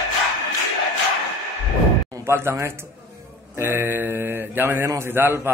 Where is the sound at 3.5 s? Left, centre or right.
Right.